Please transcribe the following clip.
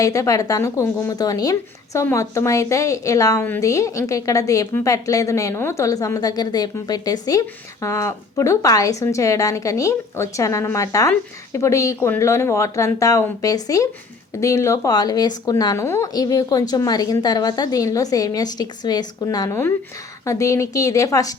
అయితే పెడతాను కుంకుమతోని. సో మొత్తం అయితే ఇలా ఉంది. ఇంకా ఇక్కడ దీపం పెట్టలేదు నేను, తులసమ్మ దగ్గర దీపం పెట్టేసి ఇప్పుడు పాయసం చేయడానికని వచ్చానన్నమాట. ఇప్పుడు ఈ కుండలోని వాటర్ అంతా వంపేసి దీనిలో పాలు వేసుకున్నాను. ఇవి కొంచెం మరిగిన తర్వాత దీనిలో సేమియా స్టిక్స్ వేసుకున్నాను. దీనికి ఇదే ఫస్ట్.